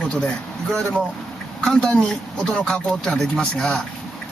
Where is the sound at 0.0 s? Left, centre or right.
Centre.